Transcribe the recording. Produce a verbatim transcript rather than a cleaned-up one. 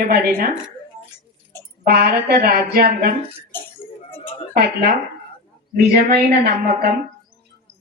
చేయబడిన భారత రాజ్యాంగం పట్ల నిజమైన నమ్మకం.